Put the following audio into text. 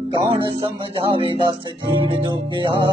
کون سمجھاوے دس جین جوگیا۔